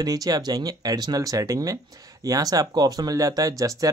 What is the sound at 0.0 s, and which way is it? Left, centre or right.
Speech, right.